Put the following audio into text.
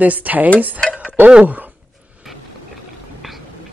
This taste. Oh.